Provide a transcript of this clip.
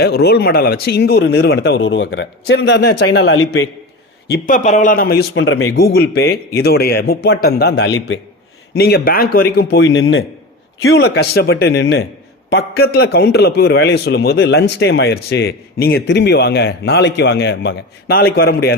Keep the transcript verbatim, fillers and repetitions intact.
Role மாடலை வச்சு இங்க ஒரு நிறுவனத்தை அவர் உருவாக்குறார். சரி, இந்த சைனால அலிபே, இப்ப பரவாயில்ல நம்ம யூஸ் பண்றோமே கூகுள் பே, இதோடைய முப்பாட்டம் தான் அந்த அலிபே. நீங்க பேங்க் வரைக்கும் போய் நின்று கியூல கஷ்டப்பட்டு நின்று பக்கத்துல கவுண்டர்ல போய் ஒரு வேலையை சொல்லும் போது லஞ்ச் டைம் ஆயிருச்சு, நீங்க திரும்பி வாங்க, நாளைக்கு வாங்க. நாளைக்கு வர முடியாது.